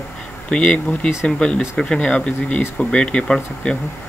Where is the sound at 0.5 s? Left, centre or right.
Centre.